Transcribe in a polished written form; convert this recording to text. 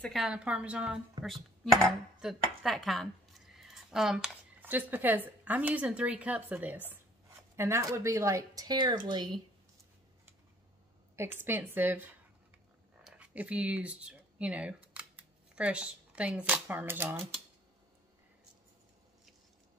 The kind of Parmesan, or, you know, that kind. Just because I'm using 3 cups of this, and that would be like terribly expensive if you used, you know, fresh things of Parmesan.